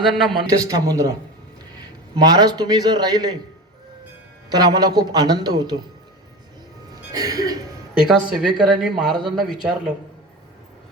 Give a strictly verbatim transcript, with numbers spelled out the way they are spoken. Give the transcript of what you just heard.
महाराजांना म्हणतेच थांबून राहा. महाराज, तुम्ही जर राहिले तर आम्हाला खूप आनंद होतो. एका सेवेकरांनी महाराजांना विचारलं.